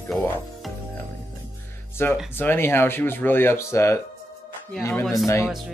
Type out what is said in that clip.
Go off. I didn't have anything. So anyhow, she was really upset. Yeah, even the night.